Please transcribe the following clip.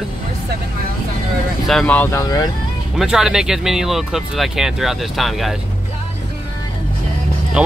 We're 7 miles down the road right now. 7 miles down the road. I'm going to try to make as many little clips as I can throughout this time, guys. I